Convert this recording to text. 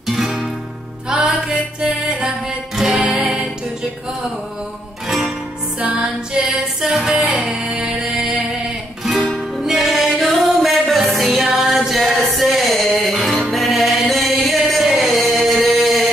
ताकते रहते तुझको सांझे सवेरे, नैनों में बसियां जैसे नैन ये तेरे।